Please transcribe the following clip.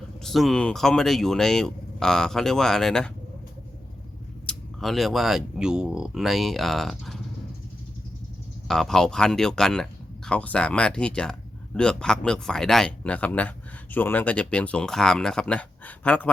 ซึ่งเขาไม่ได้อยู่ในเขาเรียกว่าอะไรนะ เขาเรียกว่าอยู่ใน เผ่าพันธุ์เดียวกันน่ะเขาสามารถที่จะเลือกพรรคเลือกฝ่ายได้นะครับนะช่วงนั้นก็จะเป็นสงครามนะครับนะพระ